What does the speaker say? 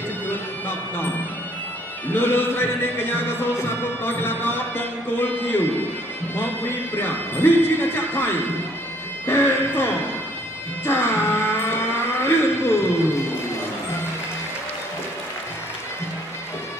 ចំនួន10ដង។ លើស្រីនាងកញ្ញាក៏សូមស្វាគមន៍ដល់កីឡាករបង្គោលខៀវមកពីព្រះរាជាណាចក្រថៃ តេតចារឿនគូ។